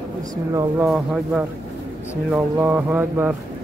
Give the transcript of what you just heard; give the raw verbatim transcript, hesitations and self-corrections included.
Bismillah, Allohu akbar. Bismillah, Allohu akbar.